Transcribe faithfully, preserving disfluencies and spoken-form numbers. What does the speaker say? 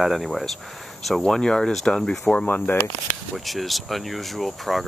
Anyways. So one yard is done before Monday, which is unusual progress.